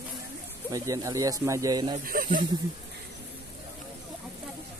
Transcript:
Majen alias Majainab.